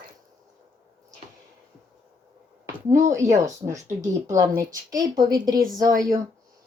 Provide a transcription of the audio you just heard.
Ну, ясно ж, тоді і плавнички повідрізаю.